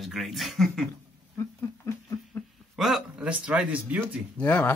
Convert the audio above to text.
It's great. Well, let's try this beauty. Yeah, man.